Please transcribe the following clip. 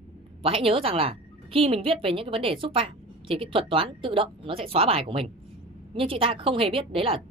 Và hãy nhớ rằng là khi mình viết về những cái vấn đề xúc phạm thì cái thuật toán tự động nó sẽ xóa bài của mình. Nhưng chị ta không hề biết đấy là.